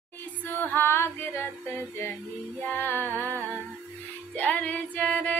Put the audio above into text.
सुहाग रत जहिया चर चर।